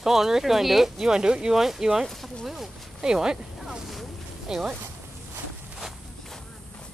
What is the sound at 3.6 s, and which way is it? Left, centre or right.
Boat, centre.